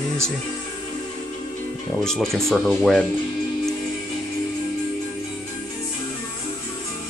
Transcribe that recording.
Easy. Always looking for her web.